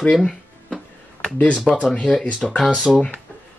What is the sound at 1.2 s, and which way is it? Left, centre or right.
Speech, left.